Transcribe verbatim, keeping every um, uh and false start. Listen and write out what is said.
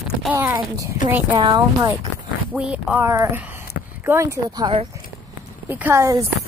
And right now, like, we are going to the park because